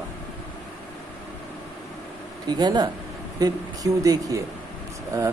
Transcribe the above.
ठीक है ना। फिर क्यू देखिए,